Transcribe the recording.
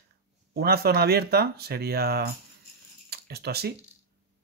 Una zona abierta sería esto así.